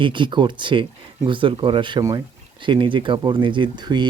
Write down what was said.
কি কি করছে গোসল করার সময়। সে নিজে কাপড় নিজে ধুয়ে।